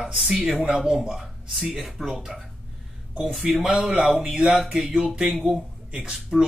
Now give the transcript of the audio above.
Sí es una bomba, sí explota. Confirmado, la unidad que yo tengo explota.